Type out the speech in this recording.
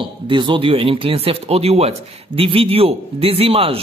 Des audios، يعني يمكن لي نصيفط اوديوات، des vidéos، des images.